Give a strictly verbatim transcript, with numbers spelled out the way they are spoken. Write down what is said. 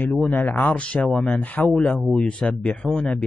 العرش ومن حوله يسبحون.